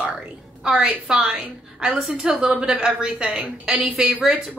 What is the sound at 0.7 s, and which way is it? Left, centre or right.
A woman's voice, centre.